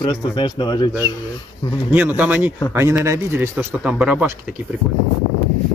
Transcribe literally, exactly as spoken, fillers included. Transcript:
Просто, знаешь, наложить. Не, ну там они, они, наверное, обиделись, то, что там барабашки такие прикольные.